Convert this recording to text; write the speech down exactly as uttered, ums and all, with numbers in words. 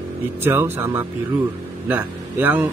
hijau sama biru. Nah, yang